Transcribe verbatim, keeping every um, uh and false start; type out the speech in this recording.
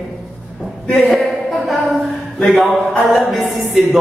D, Ré. Legal. A La, B, Si, C, Dó.